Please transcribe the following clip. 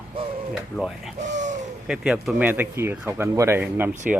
เรียบร้อย เคยเทียบตัวแม่ตะกี้เข้ากันบ่ได้ น้ำเชื้อ